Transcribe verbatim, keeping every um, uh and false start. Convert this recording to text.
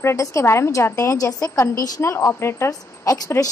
Operators के बारे में जानते हैं, जैसे conditional operators, expression.